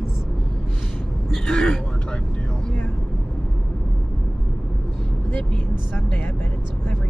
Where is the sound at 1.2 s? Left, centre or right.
Centre.